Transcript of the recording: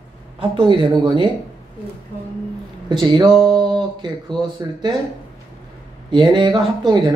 합동이 되는 거니? 그 변. 그치? 이렇게 그었을 때 얘네가 합동이 되는.